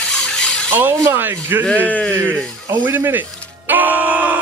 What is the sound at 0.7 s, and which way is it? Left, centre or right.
Speech, right.